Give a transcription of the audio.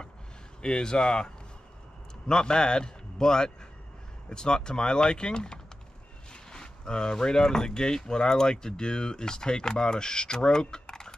Is not bad, but it's not to my liking. Right out of the gate, what I like to do is take about a stroke.